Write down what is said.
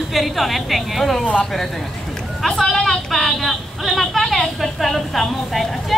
Peri toni eteŋe. No, no, no, apere eteŋe. Aso olema paga, olema paga ya kipet palo tutamuta. Ace.